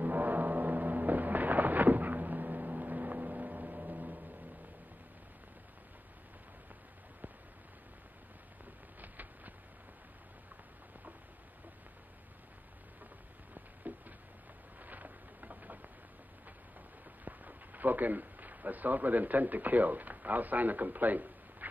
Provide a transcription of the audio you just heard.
Book him. Assault with intent to kill. I'll sign the complaint.